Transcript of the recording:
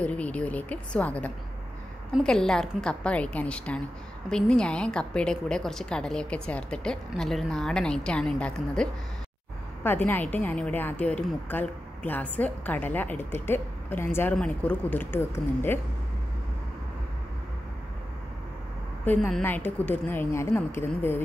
ഒരു വീഡിയോയിലേക്ക് സ്വാഗതം. നമുക്കെല്ലാവർക്കും കപ്പ കഴിക്കാൻ ഇഷ്ടമാണ്. അപ്പോൾ ഇന്ന് ഞാൻ കപ്പയുടെ കൂടെ കുറച്ച് കടലയൊക്കെ ചേർത്തിട്ട് നല്ലൊരു നാടൻ ഐറ്റമാണ് ഉണ്ടാക്കുന്നത്. അപ്പോൾ അതിനായിട്ട് ഞാനിവിടെ ആദ്യം ഒരു മുക്കാൽ ഗ്ലാസ് കടല എടുത്തിട്ട് ഒരു 5-6 മണിക്കൂർ കുതിർത്ത് വെക്കുന്നുണ്ട്. അപ്പോൾ ഇത് നന്നായിട്ട് കുതിർന്ന് കഴിഞ്ഞാൽ നമുക്കിതൊന്ന്.